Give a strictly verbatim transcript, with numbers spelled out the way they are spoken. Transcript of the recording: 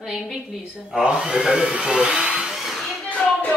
Han är inbyggt lyse. Ja, det är lite på. Inte.